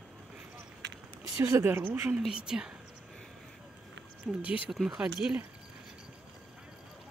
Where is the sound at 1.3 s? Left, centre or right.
Right.